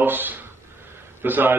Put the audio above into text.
Else besides.